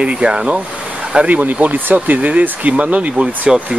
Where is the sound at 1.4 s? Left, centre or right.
Right.